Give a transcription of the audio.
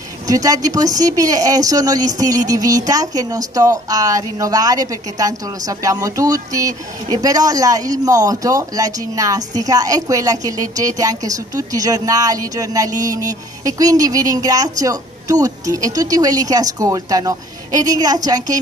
Più tardi possibile sono gli stili di vita che non sto a rinnovare perché tanto lo sappiamo tutti, e però il moto, la ginnastica, è quella che leggete anche su tutti i giornali, i giornalini, e quindi vi ringrazio tutti e tutti quelli che ascoltano, e ringrazio anche i